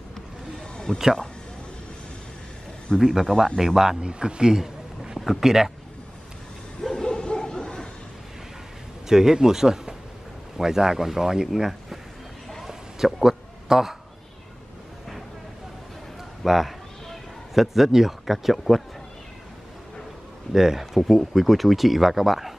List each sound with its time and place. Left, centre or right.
0.9 s speech: left
2.9 s a man's voice: left
3.5 s a man's voice: centre
4.0 s speech: right; by 5.7 s centre
6.9 s bow-wow: left
9.1 s a man's voice: centre
12.6 s a sound: centre
16.4 s a man's voice: centre
20.5 s a man's voice: centre
20.9 s speech: centre